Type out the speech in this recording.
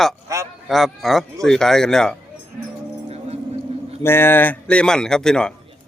ครับ ครับเอาซื้อขายกันแล้ว แม่เล่มันครับพี่น้อง